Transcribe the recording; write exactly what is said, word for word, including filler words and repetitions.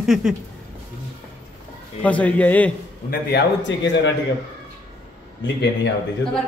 ફસાઈ ગયા એ. ઉન્નતિ આવું જ છે કેસર વાટિકા લીપે નહીં આવતી જો.